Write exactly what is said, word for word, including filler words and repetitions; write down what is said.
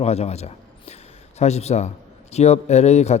가정하자. 사십사. 기업 엘의.